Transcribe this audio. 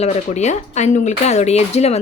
வரக்கூடிய அண்ட் உங்களுக்கு அதோட எட்ஜில் வந்து.